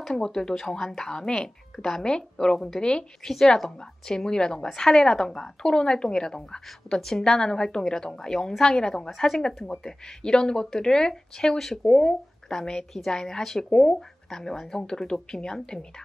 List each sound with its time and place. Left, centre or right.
0.0 s a woman's voice: centre
11.8 s a woman's voice: centre